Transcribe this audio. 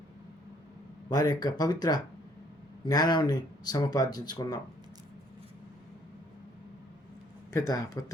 వారి యొక్క పవిత్ర జ్ఞానాన్ని సముపార్జించుకుందాం. పిత, పుత్ర.